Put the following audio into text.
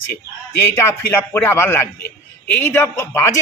যে এটা fill up করে আবার লাগবে। এই বাজে।